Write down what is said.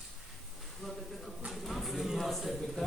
Влада, это какой? 15 питання.